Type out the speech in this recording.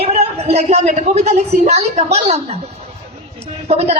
এবারে লেখা আমি একটা কবিতা লিখছি, না লিখতে পারলাম না। কবিতার।